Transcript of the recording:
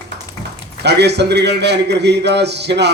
രാകേഷ് തന്ത്രികളുടെ അനുഗ്രഹീത ശിഷ്യനാണ്.